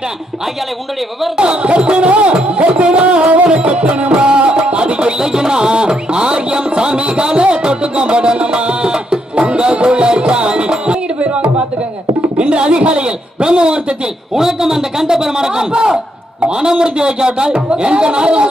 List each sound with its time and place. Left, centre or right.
1.3 s speech: right
2.5 s music: right
5.2 s music: right
12.4 s a sound: right
14.3 s a sound: centre
16.4 s speech: right